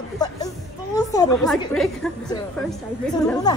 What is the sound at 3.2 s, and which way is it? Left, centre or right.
Speech, centre.